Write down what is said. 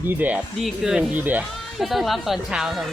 ดีแดด ดีเกิน ดีแดด ก็ต้องรับตอนเช้าค่ะ。